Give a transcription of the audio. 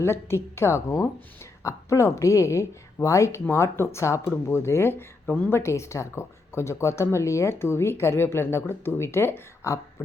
திக்காகும். அப்பளம் அப்படியே வாய்க்கு மாட்டும், சாப்பிடும்போது ரொம்ப டேஸ்ட்டாக இருக்கும். கொஞ்சம் கொத்தமல்லியை தூவி, கருவேப்பிலை இருந்தால் கூட தூவிட்டு அப்படி.